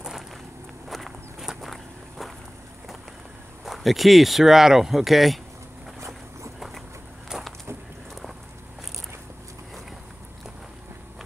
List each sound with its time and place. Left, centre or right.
0.8 s walk: centre
1.4 s walk: centre
1.7 s walk: centre
3.6 s speech: centre
5.9 s boat: right
7.3 s a sound: centre